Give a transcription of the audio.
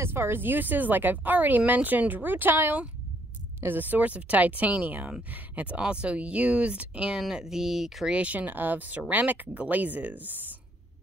As far as uses, like I've already mentioned, rutile is a source of titanium. It's also used in the creation of ceramic glazes.